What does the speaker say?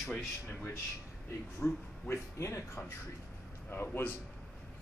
Situation in which a group within a country was